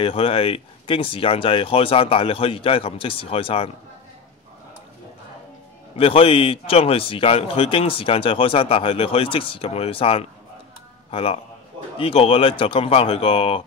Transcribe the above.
佢係經時間掣開閂，但係你可以而家係撳即時開閂。你可以將佢時間，佢經時間掣開閂，但係你可以即時撳佢閂，係啦。呢個嘅咧就跟翻佢個。